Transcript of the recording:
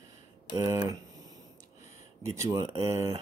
Get you a